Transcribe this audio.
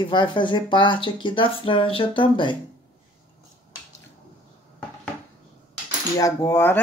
E vai fazer parte aqui da franja também. E agora,